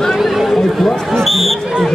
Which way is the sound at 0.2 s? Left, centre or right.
Centre.